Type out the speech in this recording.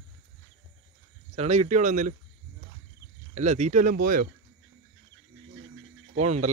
ശരണ കിട്ടിയോളൂ എന്നാലും. അല്ല, തീറ്റ വല്ലതും പോയോ? പോണുണ്ടല്ലേ.